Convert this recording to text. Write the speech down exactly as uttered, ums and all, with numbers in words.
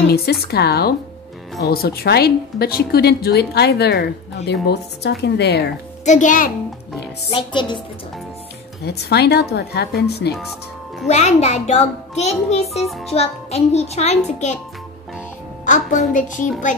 Missus Cow also tried, but she couldn't do it either. Now they're both stuck in there. Again. Yes. Like Tiddis the tortoise. Let's find out what happens next. Grandad Dog get his truck and he trying to get up on the tree, but